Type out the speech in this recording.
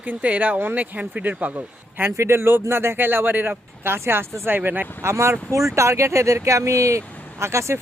কিন্তু এরা অনেক হ্যান্ডফিডের পাগল। হ্যান্ডফিডের লোভ না দেখাইলে আবার এরা কাছে আসতে চাইবে না। আমার ফুল টার্গেট এদেরকে আমি আকাশে।